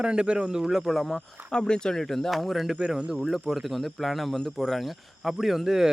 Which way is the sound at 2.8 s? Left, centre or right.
Centre.